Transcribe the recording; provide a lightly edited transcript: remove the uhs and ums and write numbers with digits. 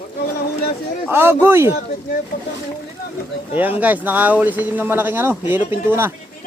Walang huli ang series. Agoy! Ayan guys, nakahuli si Jim ng malaking ano, yellow pintuna.